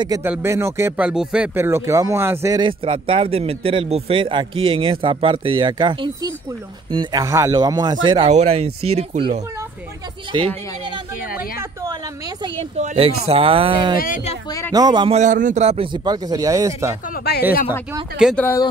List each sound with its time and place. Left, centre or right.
0.0 s speech: centre
12.7 s speech: right
13.9 s speech: left
14.7 s speech: centre
17.1 s speech: left
18.1 s speech: centre